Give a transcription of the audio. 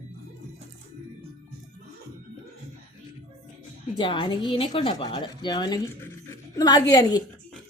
ജാനകീനെ കൊണ്ടാ പാട്. ജാനകി ഒന്ന് മാർക്ക് ജാനകി.